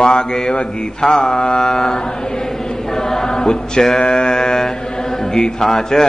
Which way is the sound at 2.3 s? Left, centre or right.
Centre.